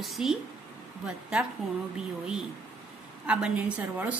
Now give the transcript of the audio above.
વત્તા ખૂણો બીઓઈ, આ બંનેનો સરવાળો.